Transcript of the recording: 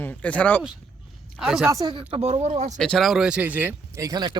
এছাড়াও আর গাছে একটা বড় বড় আছে। এছাড়াও রয়েছে এই যে এইখানে একটা।